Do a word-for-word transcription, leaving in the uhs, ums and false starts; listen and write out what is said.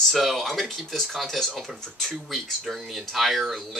So I'm gonna keep this contest open for two weeks during the entire